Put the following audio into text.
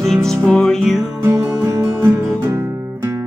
Keeps for you.